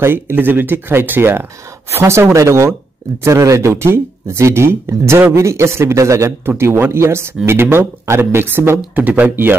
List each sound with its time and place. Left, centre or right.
0.0 s speech: right